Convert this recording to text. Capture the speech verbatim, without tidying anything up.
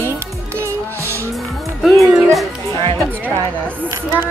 All right, let's try this.